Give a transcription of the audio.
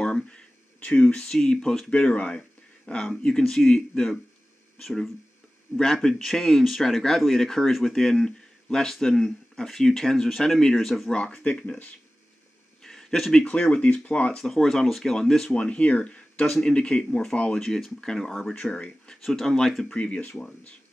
To C. Postbitteri. You can see the sort of rapid change stratigraphically. It occurs within less than a few tens of centimeters of rock thickness. Just to be clear with these plots, the horizontal scale on this one here doesn't indicate morphology. It's kind of arbitrary. So it's unlike the previous ones.